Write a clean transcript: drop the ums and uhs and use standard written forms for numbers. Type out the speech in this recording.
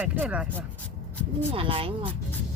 ก็ได้หลายว่ะ มันเนี่ยหลายว่ะ